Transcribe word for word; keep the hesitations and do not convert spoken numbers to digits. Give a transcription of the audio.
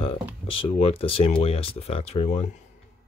Uh, should work the same way as the factory one.